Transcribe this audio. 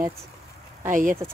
ها هي.